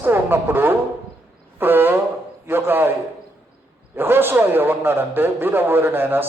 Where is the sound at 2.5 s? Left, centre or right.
Right.